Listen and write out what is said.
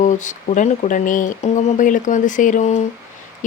உடனுக்குடனே உங்கள் மொபைலுக்கு வந்து சேரும்.